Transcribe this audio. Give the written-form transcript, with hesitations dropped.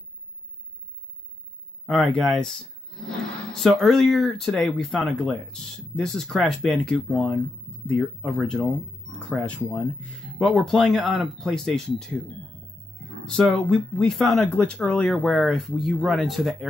Alright, guys. So earlier today, we found a glitch. This is Crash Bandicoot 1, the original Crash 1, but we're playing it on a PlayStation 2. So we found a glitch earlier where if you run into the